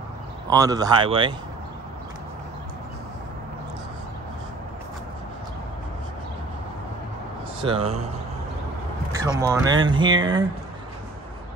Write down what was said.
Onto the highway. So come on in here.